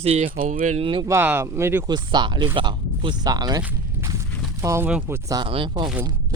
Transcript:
ซีเขาเป็นนึกว่าไม่ได้ขุดสระหรือเปล่า ขุดสระไหม พ่อเป็นขุดสระไหมพ่อผม